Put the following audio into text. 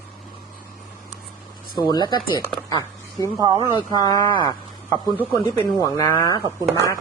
0 และก็ 7อ่ะพิมพ์พร้อมเลยค่ะ ขอบคุณทุกคนที่เป็นห่วงนะ ขอบคุณมาก